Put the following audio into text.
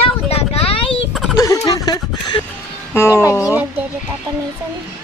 Hello, the guys. Di ba di nagdede Tata Mason?